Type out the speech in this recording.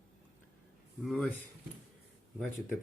Ну ось, бачите,